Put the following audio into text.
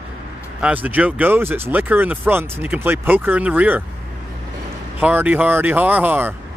As the joke goes, it's liquor in the front and you can play poker in the rear. Hardy, hardy, har, har.